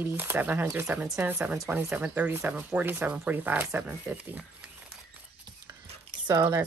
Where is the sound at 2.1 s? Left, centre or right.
Right.